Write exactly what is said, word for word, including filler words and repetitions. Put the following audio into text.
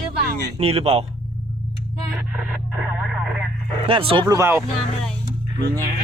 หรือเปล่า นี่หรือเปล่า ใช่ งานศพหรือเปล่า งานอะไร มีงาน